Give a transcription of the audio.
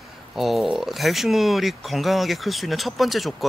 다육식물이 건강하게 클 수 있는 첫 번째 조건.